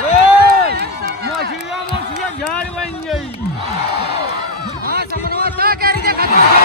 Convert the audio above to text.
मछलिया मछलिया झाड़ बन गई। हाँ, समनवा।